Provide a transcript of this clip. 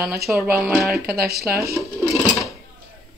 Ana çorbam var arkadaşlar.